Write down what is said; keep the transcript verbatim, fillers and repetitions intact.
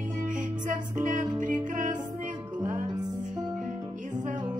За взгляд прекрасных глаз и за.